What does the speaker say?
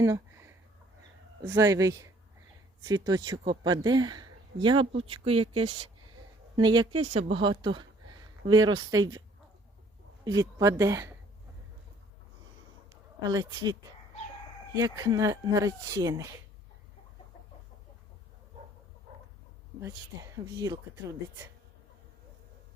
Зайвий цвіточок опаде, яблучко якесь, не якесь, а багато виросте й відпаде. Але цвіт як на наречених. Бачите, бджілка трудиться.